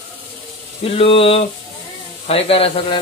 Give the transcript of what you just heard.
पिल्लू, हाय करा सगळ्यांना.